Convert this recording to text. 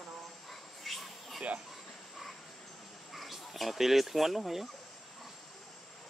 អូទីលឺធ្ងន់នោះហើយ។